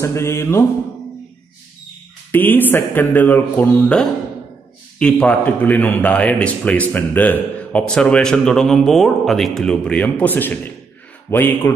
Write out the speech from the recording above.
ചെയ്യുന്നു. ടി സെക്കൻഡുകൾ കൊണ്ട് ഈ പാർട്ടിക്കിളിനുണ്ടായ ഡിസ്പ്ലേസ്മെന്റ് ഒബ്സർവേഷൻ തുടങ്ങുമ്പോൾ അത് ഇക്വിലിബ്രിയം പൊസിഷനിൽ. Y equal.